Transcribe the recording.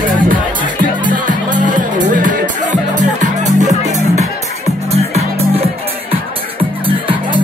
Get my mind ready.